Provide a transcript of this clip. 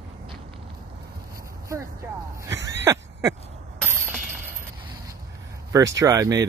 First try. First try, made